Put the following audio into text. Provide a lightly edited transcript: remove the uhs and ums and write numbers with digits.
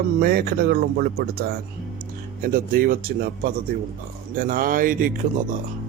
മേഖലകളിലും വെളിപ്പെടുത്താൻ എന്റെ ദൈവത്തിന് പദ്ധതിയുണ്ട്. ഞാനായിരിക്കുന്നത്.